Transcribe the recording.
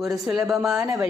ஒரு சுலபமான வழி.